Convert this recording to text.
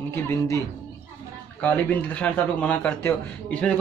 इनकी बिंदी, काली बिंदी तो फ्रेंड्स आप लोग मना करते हो। इसमें देखो।